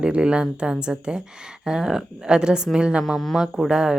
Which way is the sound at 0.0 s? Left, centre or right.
Centre.